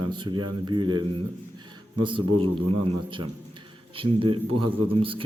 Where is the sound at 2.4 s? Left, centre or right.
Right.